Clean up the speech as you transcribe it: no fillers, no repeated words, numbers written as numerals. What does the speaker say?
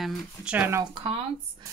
journal cards.